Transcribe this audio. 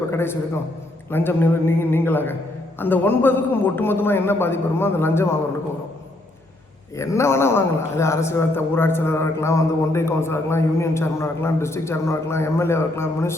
இப்போ கடைசி வரைக்கும் லஞ்சம் நீங்களாக அந்த 9க்கும் ஒட்டுமொத்தமாக என்ன பாதிப்பு வருமோ அந்த லஞ்சம் வாங்குறவனுக்கு வரும். என்ன வேணால் வாங்கலாம். அது அரசு ஊராட்சி தலைவராக இருக்கலாம், வந்து ஒன்றிய கவுன்சிலராக இருக்கலாம், யூனியன் சேர்மனாக இருக்கலாம், டிஸ்ட்ரிக்ட் சேர்மனாக இருக்கலாம், எம்எல்ஏவாக இருக்கலாம், மினிஸ்டர்.